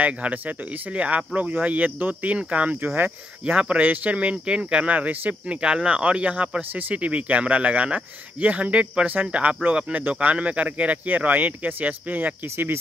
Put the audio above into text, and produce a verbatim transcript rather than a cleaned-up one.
घर से। तो इसलिए आप लोग जो है ये दो तीन काम जो है यहाँ पर रजिस्टर मेंटेन करना, रिसिप्ट निकालना और यहाँ पर सी C T V camera लगाना, ये हंड्रेड परसेंट आप लोग अपने दुकान में करके रखिए। रॉयनेट के C S P या किसी भी।